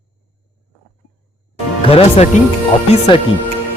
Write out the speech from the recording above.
घरासाठी, ऑफिससाठी.